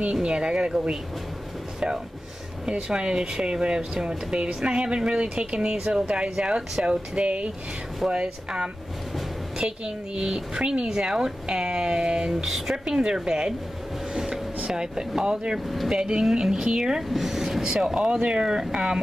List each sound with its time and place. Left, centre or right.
0.1 s speech: right
2.9 s speech: right
8.1 s speech: right
12.4 s speech: centre
12.8 s speech: right
14.1 s a sound: centre
14.7 s speech: right
17.1 s vehicle: centre
17.6 s speech: right